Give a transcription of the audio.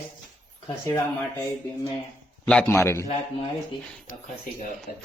ખસેડવા માટે મેં લાત મારેલી. લાત મારી હતી તો ખસી ગયો.